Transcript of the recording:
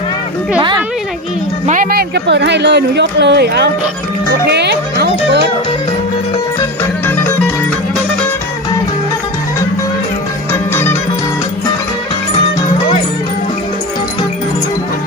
ถือกล้องให้หน่อยสิ ไม่ไม่จะเปิดให้เลยหนูยกเลยเอาโอเคเอาเปิด